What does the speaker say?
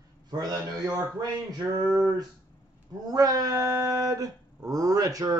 For the New York Rangers, Brad Richards.